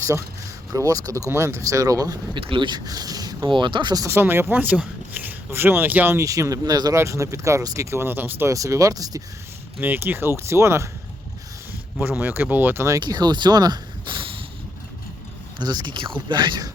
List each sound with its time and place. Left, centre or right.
0.0 s speech: right
1.3 s speech: right
2.3 s speech: right
2.8 s speech: right
3.5 s speech: right
3.9 s speech: right
4.2 s speech: right
6.1 s speech: right
6.9 s speech: right
8.4 s speech: right
9.8 s speech: right
11.9 s speech: centre
13.0 s speech: right
15.5 s speech: right